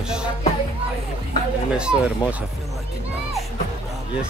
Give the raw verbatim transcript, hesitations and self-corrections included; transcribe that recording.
Miren esto de hermoso. Y es